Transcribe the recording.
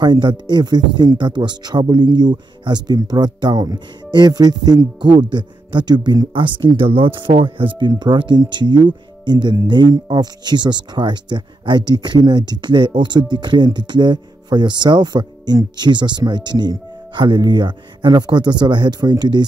Find that everything that was troubling you has been brought down. Everything good that you've been asking the Lord for has been brought into you in the name of Jesus Christ. I decree and I declare, also decree and declare for yourself in Jesus' mighty name. Hallelujah. And of course, that's all I had for you in today's